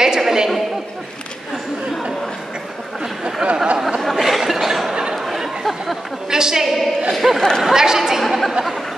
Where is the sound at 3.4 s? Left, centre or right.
Right.